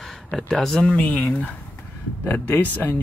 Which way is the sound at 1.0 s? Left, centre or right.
Left.